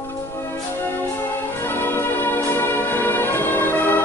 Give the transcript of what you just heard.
(no speech)